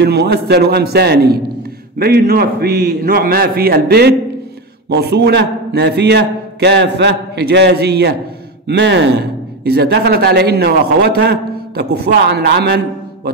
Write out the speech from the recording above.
المؤثل أمثالي. بين نوع ما في البيت: موصولة، نافية، كافة، حجازية. ما إذا دخلت على إن وأخواتها تكفها عن العمل.